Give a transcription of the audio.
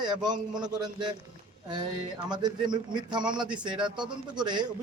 এবং মনে করেন যে আমাদের যে মিথ্যা মামলা দিছে এটা তদন্ত করে।